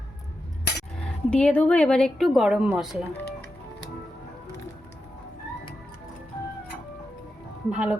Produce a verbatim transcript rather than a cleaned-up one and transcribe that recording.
দিয়ে দেবো এবার একটু গরম মশলা। ভালো।